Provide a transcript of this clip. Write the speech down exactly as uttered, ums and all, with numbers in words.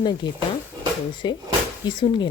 न घेता थोडेसे किसून घेणार.